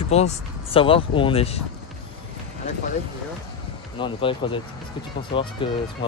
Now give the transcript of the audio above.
Tu penses savoir où on est? À la Croisette déjà. Non, on n'est pas à la Croisette. Est-ce que tu penses savoir ce qu'on va